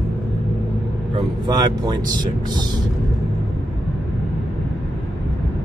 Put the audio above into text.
From 5.6.